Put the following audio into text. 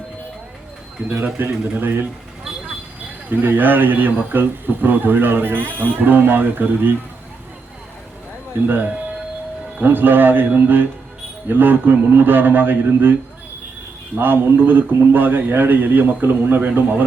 இந்த இடத்தில் இந்த நிலையில் இங்கு ஏழை எளிய மக்கள், துப்புரவு தொழிலாளர்கள் தம் குடும்பமாக கருதி இந்த கவுன்சிலராக இருந்து எல்லோருக்கும் முன்னுதாரணமாக இருந்து நாம் உண்ணுவதற்கு முன்பாக ஏழை எளிய மக்களும் உண்ண வேண்டும். அவர்.